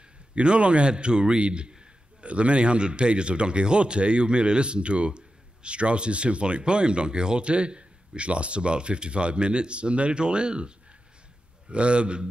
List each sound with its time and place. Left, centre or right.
0.3 s speech: right
11.7 s speech: right